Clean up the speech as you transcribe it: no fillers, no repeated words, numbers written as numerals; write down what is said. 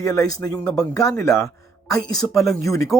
Realize na yung nabangga nila ay isa palang unicorn.